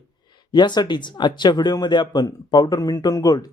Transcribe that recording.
यासाठीच आजच्या व्हिडिओमध्ये आपण पावडर मिंटोन गोल्ड.